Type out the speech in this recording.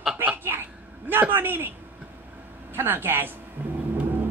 Back at it! No more memeing! Come on, guys.